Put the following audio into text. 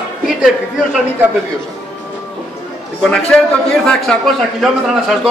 Είτε επιβίωσαν είτε απεβίωσαν. Λοιπόν, να ξέρετε ότι ήρθα 600 χιλιόμετρα να σας δω.